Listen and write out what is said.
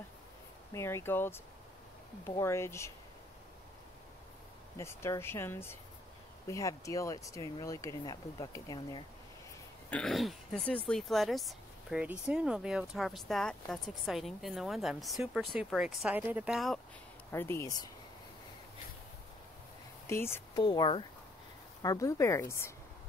Marigolds, borage, nasturtiums. We have dill. It's doing really good in that blue bucket down there. This is leaf lettuce. Pretty soon we'll be able to harvest that. That's exciting. And the ones I'm super, super excited about are these. These four are blueberries.